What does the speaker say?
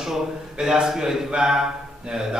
رو به دست بیارید و در.